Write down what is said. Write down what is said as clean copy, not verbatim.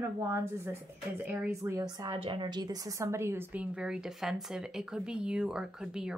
Of Wands is Aries, Leo, Sag energy. This is somebody who's being very defensive. It could be you or it could be your